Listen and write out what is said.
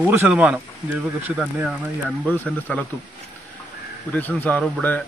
100% ജൈവ കൃഷി തന്നെയാണ് ഈ 50 സെന്റ് സ്ഥലത്തും കുര്യച്ചൻ സാറും ഇവിടെ.